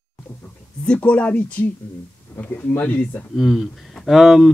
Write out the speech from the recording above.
Zikola biki? Okay, maliriza.